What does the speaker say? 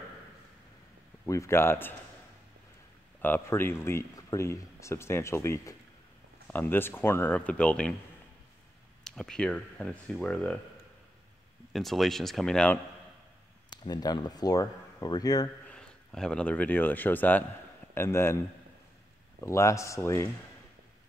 We've got a pretty substantial leak on this corner of the building up here. Kind of see where the insulation is coming out, and then down to the floor over here. I have another video that shows that. And then lastly,